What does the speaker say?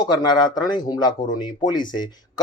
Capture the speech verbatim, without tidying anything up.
કરનારા ત્રણેય હુમલાખોરોની પોલીસે.